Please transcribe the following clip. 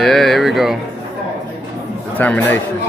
Yeah, here we go. Determination.